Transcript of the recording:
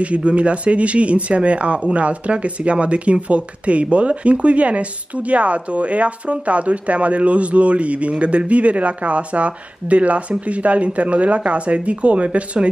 2016 insieme a un'altra che si chiama The Kinfolk Table, in cui viene studiato e affrontato il tema dello slow living, del vivere la casa, della semplicità all'interno della casa e di come persone